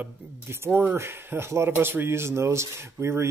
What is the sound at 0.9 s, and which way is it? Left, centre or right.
A man's voice, right.